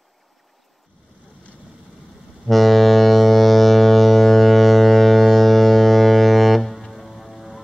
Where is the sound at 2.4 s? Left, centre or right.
Centre.